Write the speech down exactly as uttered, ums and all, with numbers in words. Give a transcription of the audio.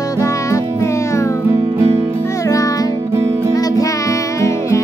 That feel alright, okay.